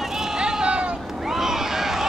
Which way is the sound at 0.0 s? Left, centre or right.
Centre.